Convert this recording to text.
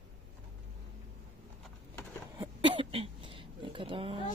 Ne kadar?